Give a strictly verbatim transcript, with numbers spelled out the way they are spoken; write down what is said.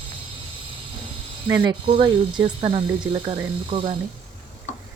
నేను ఎక్కువగా యూజ్ చేస్తానండి జీలకర్ర, ఎందుకో కానీ.